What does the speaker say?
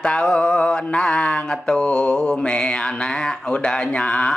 Tau enda ngetu meh anak udah nya.